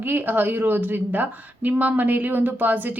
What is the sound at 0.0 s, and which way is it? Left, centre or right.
Speech, right.